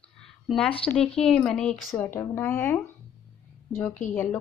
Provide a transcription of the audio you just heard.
Next देखिए, मैंने एक स्वेटर बनाया है जो कि येलो।